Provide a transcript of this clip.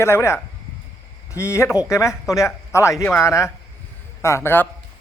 อะไรวะเนี่ย TH6 ใช่ไหมตัวเนี้ยอะไรที่มานะ นะครับ